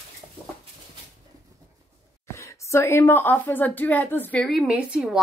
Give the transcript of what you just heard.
So in my office, I do have this very messy